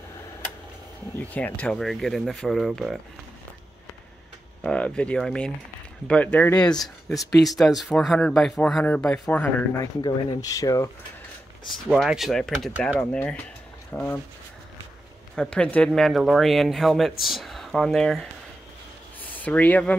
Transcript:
You can't tell very good in the photo, but video, I mean. But there it is. This beast does 400 by 400 by 400, and I can go in and show. Well, actually, I printed that on there. I printed Mandalorian helmets on there. 3 of them,